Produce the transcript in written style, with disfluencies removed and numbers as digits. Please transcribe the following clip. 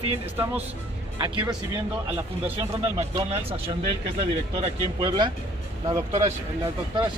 Estamos aquí recibiendo a la Fundación Ronald McDonald's, a Chandel, que es la directora aquí en Puebla, la doctora.